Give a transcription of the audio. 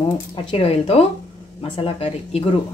పచ్చి రొయ్యలతో మసాలా కర్రీ ఇగురు.